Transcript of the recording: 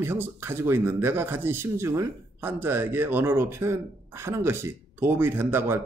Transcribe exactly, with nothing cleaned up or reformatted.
가지고 있는 내가 가진 심증을 환자에게 언어로 표현하는 것이 도움이 된다고 할.